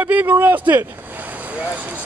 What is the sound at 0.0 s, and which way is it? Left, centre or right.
Speech, right.